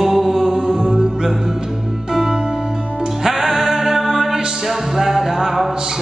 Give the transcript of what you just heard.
Road. And I want yourself flat out.